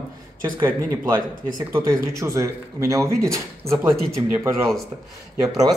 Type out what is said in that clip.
Честно сказать, мне не платят. Если кто-то из Лечузы меня увидит, заплатите мне, пожалуйста. Я про вас.